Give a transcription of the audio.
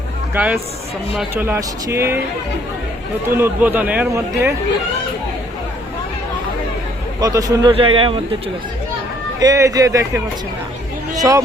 Guys, আমরা চলে আসছি নতুন উদ্বোধনের মধ্যে। কত সুন্দর জায়গায় মধ্যে চলে আসছি। এই যে দেখতে পাচ্ছেন সব।